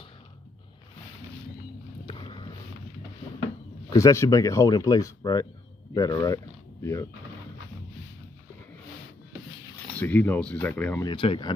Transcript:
Because that should make it hold in place, right? Better, right? Yeah. See, he knows exactly how many to take. I